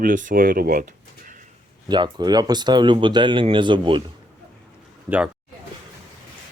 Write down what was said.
Свою роботу. Дякую. Я поставлю будильник, не забуду. Дякую.